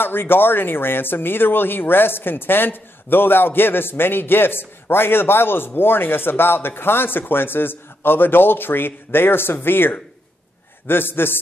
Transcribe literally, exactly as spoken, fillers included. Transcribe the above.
Regard any ransom, neither will he rest content, though thou givest many gifts. Right here, the Bible is warning us about the consequences of adultery. They are severe. This, this.